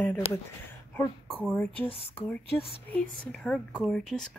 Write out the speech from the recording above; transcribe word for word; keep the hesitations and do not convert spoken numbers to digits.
With her gorgeous, gorgeous face and her gorgeous.